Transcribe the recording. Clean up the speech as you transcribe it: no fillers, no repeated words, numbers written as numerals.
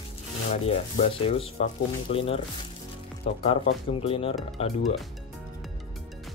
Inilah dia, Baseus Vacuum Cleaner atau Car Vacuum Cleaner A2.